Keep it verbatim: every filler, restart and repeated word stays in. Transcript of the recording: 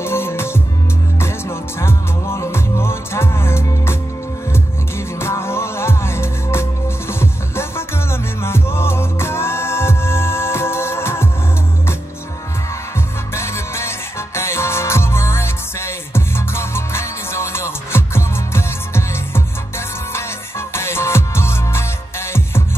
There's no time, I wanna make more time and give you my whole life. I left my girl, I'm in my Yorker. Baby bet, ayy, couple racks, ayy, couple Grammys on him, couple plaques, ayy, that's a fact, ayy, throw it back, ayy.